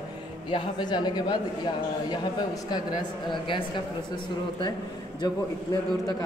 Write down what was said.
यहाँ पे जाने के बाद यहाँ पे उसका गैस का प्रोसेस शुरू होता है। जब वो इतने दूर तक।